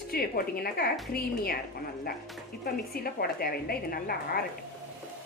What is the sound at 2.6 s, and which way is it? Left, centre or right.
A woman's voice, left.